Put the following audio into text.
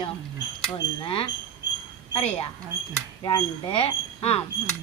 ഒന്ന് അറിയാ, രണ്ട്, ആ.